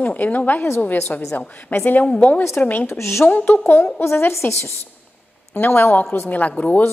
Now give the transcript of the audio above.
Ele não vai resolver a sua visão, mas ele é um bom instrumento junto com os exercícios. Não é um óculos milagroso.